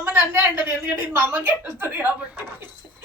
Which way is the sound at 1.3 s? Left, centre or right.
Right.